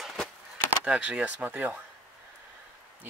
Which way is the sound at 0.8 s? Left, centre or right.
Centre.